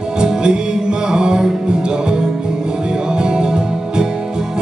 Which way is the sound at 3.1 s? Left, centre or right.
Right.